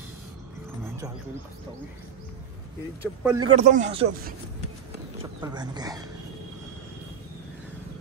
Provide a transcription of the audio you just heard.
मैं चाल करता हूँ, ये चप्पल निकलता हूँ यहाँ से, अब चप्पल पहन के।